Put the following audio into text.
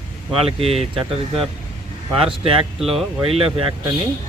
వాళ్ళకి చట్టరీత్యా ఫారెస్ట్ యాక్ట్లో wild life act అని.